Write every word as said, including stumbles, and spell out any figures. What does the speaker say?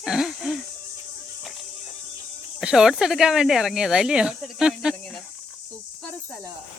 Shorts എടുക്കാൻ വേണ്ടി ഇറങ്ങിയതാ അല്ലയോ? എടുക്കാൻ വേണ്ടി ഇറങ്ങിയതാ. സൂപ്പർ സ്ഥലമാ.